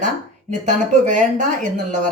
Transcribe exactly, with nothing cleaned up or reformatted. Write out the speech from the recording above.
ഇനി തണുപ്പ് വേണ്ട എന്നുള്ളവർ.